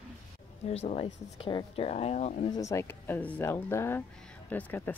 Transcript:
Here's the licensed character aisle, and this is like a Zelda, but it's got the